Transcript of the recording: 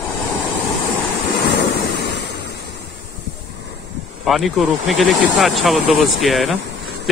पानी को रोकने के लिए कितना अच्छा बंदोबस्त किया है ना।